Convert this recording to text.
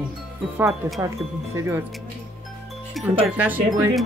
E foarte, foarte bun, serios. Încercați și voi.